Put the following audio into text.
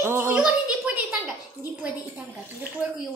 Oo. Yung hindi pwede itanggal. Hindi pwede itanggal. Pinapour ko yung